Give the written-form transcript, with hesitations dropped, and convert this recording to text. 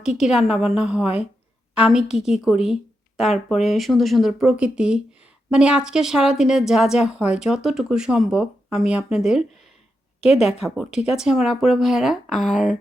কি কি রান্নাবান্না হয়, আমি কি কি করি, তারপরে সুন্দর সুন্দর প্রকৃতি, মানে আজকে সারাদিনে যা যা হয় যতটুকু সম্ভব আমি আপনাদেরকে দেখাবো, ঠিক আছে আমার আপুরা ভাইয়েরা। আর